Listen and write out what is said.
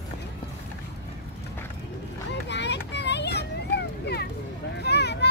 হ্যাঁ।